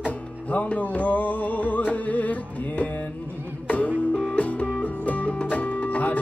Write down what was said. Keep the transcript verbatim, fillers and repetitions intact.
On the road again. I